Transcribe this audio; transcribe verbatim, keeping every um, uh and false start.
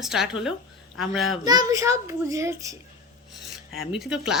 Start হলেও আমরা না, আমি সব বুঝেছি। হ্যাঁ, মিঠি তো ক্লাস।